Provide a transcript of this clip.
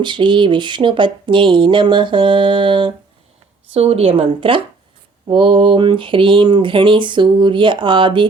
ಶ್ರೀ ವಿಷ್ಣುಪತ್ನ್ಯೈ ನಮಃ. ಸೂರ್ಯಮಂತ್ರ. ಓಂ ಹ್ರೀಂ ಘೃಣಿ ಸೂರ್ಯ.